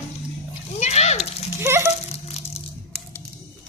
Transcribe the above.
No.